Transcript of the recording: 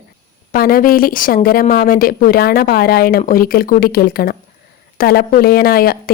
പനവേലി ശങ്കരമാവന്റെ പുരാണ പാരായണം ഒരിക്കൽ കൂടി കേൾക്കണം. തലപ്പുലയനായ.